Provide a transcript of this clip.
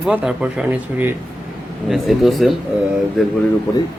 তারপর স্বর্ণের চুড়ির। এটাও সেম, 1.5 ভরির উপরেই।